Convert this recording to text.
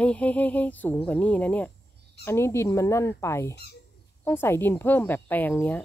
ให้สูงกว่านี้นะเนี่ย อันนี้ดินมันนั่นไป ต้องใส่ดินเพิ่มแบบแปลงเนี้ย